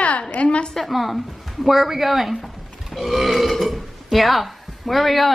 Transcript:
Dad and my stepmom. Where are we going? Yeah, where are we going?